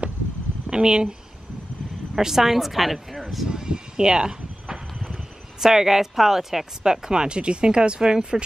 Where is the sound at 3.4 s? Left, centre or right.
Right.